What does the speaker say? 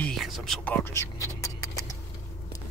Because I'm so gorgeous.